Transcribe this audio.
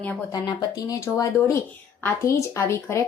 પોતાના પતિને જોવા દોડી. આથી જ આવી ખરેખર.